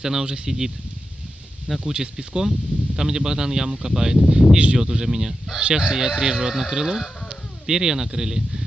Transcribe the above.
Она уже сидит на куче с песком, там, где Богдан яму копает, и ждет уже меня. Сейчас я отрежу одно крыло, перья на крыле.